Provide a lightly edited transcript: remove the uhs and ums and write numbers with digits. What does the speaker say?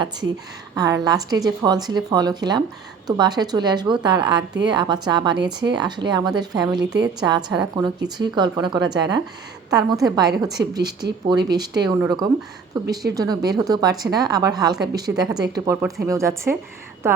খাচ্ছি। আর লাস্টে যে ফল ছিল ফলও খেলাম। তো বাসায় চলে আসবো তার আগ দিয়ে আবার চা বানিয়েছে। আসলে আমাদের ফ্যামিলিতে চা ছাড়া কোনো কিছুই কল্পনা করা যায় না। তার মধ্যে বাইরে হচ্ছে বৃষ্টি, পরিবেশটাই অন্যরকম। তো বৃষ্টির জন্য বের হতেও পারছি না, আবার হালকা বৃষ্টি দেখা যায় একটু পরপর থেমেও যাচ্ছে। তো।